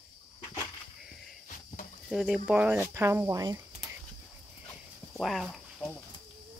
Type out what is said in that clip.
So they boil the palm wine. Wow.